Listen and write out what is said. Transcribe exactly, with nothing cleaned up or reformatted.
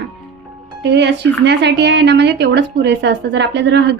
ते शिजण्यासाठी आहे ना, म्हणजे तेवढंच पुरेसं असतं. जर आपल्या जर.